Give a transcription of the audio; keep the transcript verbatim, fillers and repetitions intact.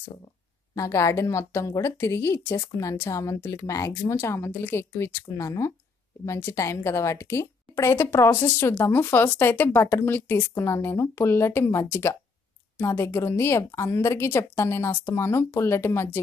So నా garden మొత్తం కూడా తిరిగి ఇచ్చేసుకున్నాను చామంతులకి. మ్యాక్సిమం చామంతులకి ఎక్కువ ఇచ్చుకున్నాను, మంచి టైం కదా వాటికి. ఇప్పుడైతే ప్రాసెస్ చూద్దాము. ఫస్ట్ అయితే బటర్ మిల్క్ తీసుకున్నాను నేను, పుల్లటి మజ్జిగ నా దగ్గర ఉంది. అందరికీ చెప్తాను నేను అస్తమాను పుల్లటి మజ్జిగ.